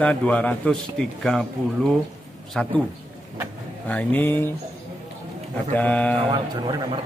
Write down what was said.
231. Nah, ini ada.